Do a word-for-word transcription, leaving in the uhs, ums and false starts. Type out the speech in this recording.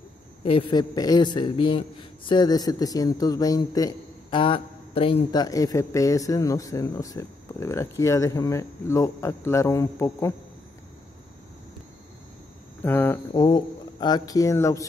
F P S, bien sea de setecientos veinte a treinta F P S, no sé, no se puede ver aquí, ya déjenme lo aclaro un poco. Ah, o aquí en la opción.